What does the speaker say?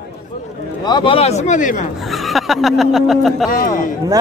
Ha, bolasimi deyman.